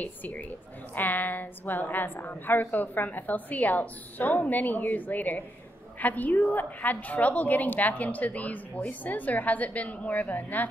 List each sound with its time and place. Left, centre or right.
0.0 s a woman's voice: left